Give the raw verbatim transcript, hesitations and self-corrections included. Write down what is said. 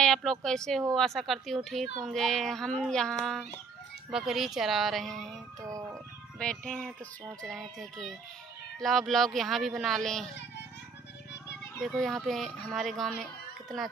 आप लोग कैसे हो? आशा करती हूँ ठीक होंगे। हम यहाँ बकरी चरा रहे हैं तो बैठे हैं, तो सोच रहे थे कि लाओ ब्लॉग यहाँ भी बना लें। देखो यहाँ पे हमारे गांव में कितना।